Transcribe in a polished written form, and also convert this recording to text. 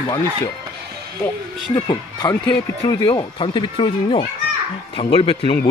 많이 있어요. 신제품 단테 비트로이드요. 단테 비트로이드는요, 단거리 배틀용.